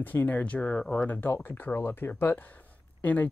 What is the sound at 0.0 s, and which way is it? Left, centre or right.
Speech, left.